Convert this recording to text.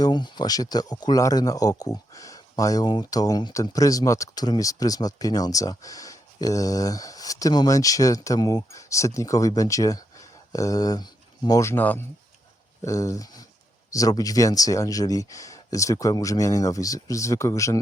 Właśnie te okulary na oku, mają ten pryzmat, którym jest pryzmat pieniądza. W tym momencie temu setnikowi będzie można zrobić więcej, aniżeli zwykłemu Rzymianinowi. Zwykłego